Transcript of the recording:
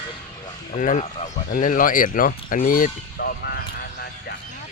อันนั้นร้อยเอ็ดเนาะอันนี้